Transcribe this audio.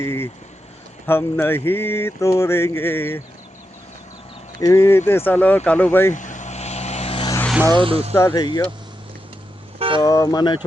હમ નહીં તોડેંગે. એવી રીતે સાલો કાલુભાઈ મારો દોસ્તાર થઈ ગયો, તો મને.